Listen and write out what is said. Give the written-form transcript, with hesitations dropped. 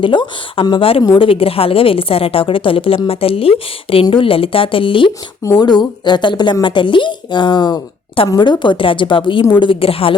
ఇందులో అమ్మవారు 3 విగ్రహాలుగా వెలిసారట. ఒకటి తలుపులమ్మ తల్లి, 2 లలితా తల్లి, 3 తలుపులమ్మ తల్లి, తమ్ముడు పోతురాజుబాబు. ఈ 3 విగ్రహాలు.